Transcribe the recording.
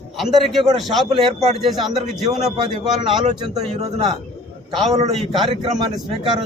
అందరికీ కూడా షాపులు ఏర్పాటు చేసి అందరికీ జీవనోపాధి ఇవ్వాలన్న ఆలోచనతో ఈ రోజున కావలిలో ఈ కార్యక్రమాన్ని స్వీకారం.